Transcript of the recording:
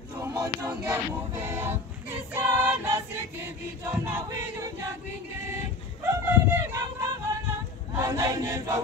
Tũmũtũnge mũvea, nĩ syana syĩ kĩthito na wĩyumya kwingĩ. Tũmanenga ngavana, manyainĩ.